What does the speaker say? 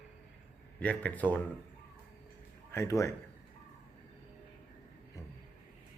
แยกเป็นโซน ให้ด้วย